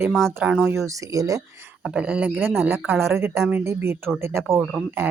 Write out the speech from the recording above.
മാത്രമാണോ യൂസ് ചെയ്യൽ? അപ്പോൾ അല്ലെങ്കിൽ നല്ല കളറ് കിട്ടാൻ വേണ്ടി ബീട്രൂട്ടിന്റെ പൗഡറും.